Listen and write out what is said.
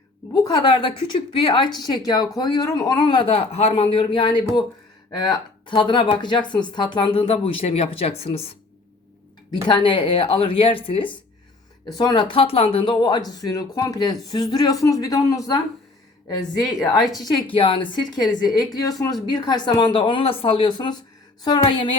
Bu kadar da küçük bir ayçiçek yağı koyuyorum. Onunla da harmanlıyorum. Yani bu tadına bakacaksınız. Tatlandığında bu işlemi yapacaksınız. Bir tane alır yersiniz. Sonra tatlandığında o acı suyunu komple süzdürüyorsunuz bidonunuzdan. Ayçiçek yağını, sirkenizi ekliyorsunuz. Birkaç zamanda onunla sallıyorsunuz. Sonra yemeğe.